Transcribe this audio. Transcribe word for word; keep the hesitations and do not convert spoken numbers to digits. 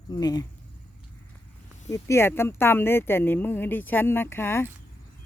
นี่ เตี้ยๆต่ำๆเนี่ยจ้ะนี่มือดิฉันนะคะ